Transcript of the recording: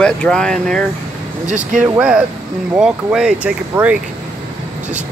Wet dry in there and just get it wet and walk away, take a break. Just